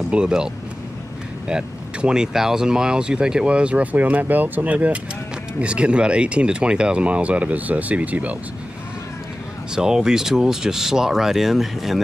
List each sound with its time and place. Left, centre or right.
0.1 s speech: centre
1.5 s speech: centre
9.8 s speech: centre